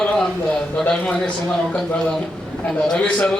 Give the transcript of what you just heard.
ಒಂದು ದೊಡ್ಡ ಅಭಿಮಾನಿ, ಸಿನಿಮಾ ನೋಡ್ಕೊಂಡು ಬೆಳೆದವನು. And Ravi sir.